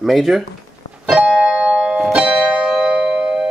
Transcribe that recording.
Major.